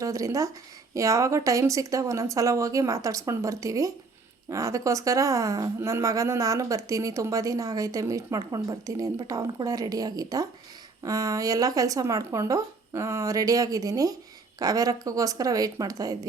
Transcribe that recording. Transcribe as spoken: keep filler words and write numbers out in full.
ಇರೋದ್ರಿಂದ ಯಾವಾಗ ಟೈಮ್ ಸಿಕ್ಕಿದಾಗ ಒಂದೊಂದು ಸಲ ಹೋಗಿ ಮಾತಾಡ್ಸ್ಕೊಂಡು ಬರ್ತೀವಿ. ಅದಕ್ಕೋಸ್ಕರ ನನ್ನ ಮಗನೂ ನಾನು ಬರ್ತೀನಿ, ತುಂಬ ದಿನ ಆಗೈತೆ, ಮೀಟ್ ಮಾಡ್ಕೊಂಡು ಬರ್ತೀನಿ ಅಂದ್ಬಿಟ್ಟು ಅವನು ಕೂಡ ರೆಡಿಯಾಗಿದ್ದ. ಎಲ್ಲ ಕೆಲಸ ಮಾಡಿಕೊಂಡು ರೆಡಿಯಾಗಿದ್ದೀನಿ. ಕಾವೇರಕ್ಕಗೋಸ್ಕರ ವೆಯ್ಟ್ ಮಾಡ್ತಾಯಿದ್ವಿ.